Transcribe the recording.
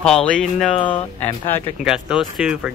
Paulino and Patrick, congrats those two for